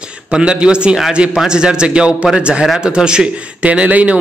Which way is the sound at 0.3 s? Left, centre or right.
Centre.